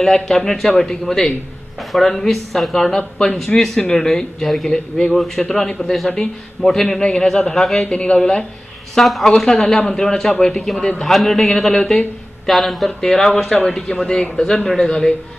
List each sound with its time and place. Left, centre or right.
0.0 s a man's voice: centre
7.0 s a man's voice: centre
7.9 s a man's voice: left
9.0 s a man's voice: centre